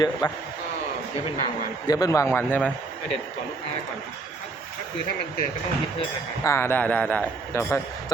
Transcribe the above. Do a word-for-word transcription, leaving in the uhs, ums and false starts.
เยอะปะ ก็เยอะเป็นบางวัน เยอะเป็นบางวันใช่ไหม ก็เดี๋ยวบอกลูกค้าไว้ก่อนครับถ้าคือถ้ามันเกินก็ต้องคิดเพิ่มนะครับ อ่าได้ได้ได้เดี๋ยวค่อย